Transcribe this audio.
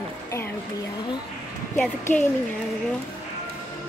Area. Yeah, the gaming area.